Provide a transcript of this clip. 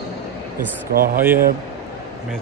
ایستگاه های.